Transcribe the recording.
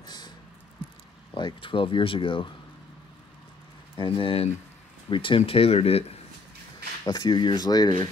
Like 12 years ago. And then we Tim Taylored it a few years later.